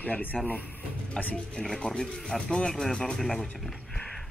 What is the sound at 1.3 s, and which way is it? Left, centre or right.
Speech, left.